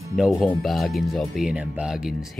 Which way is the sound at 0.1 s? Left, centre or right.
Centre.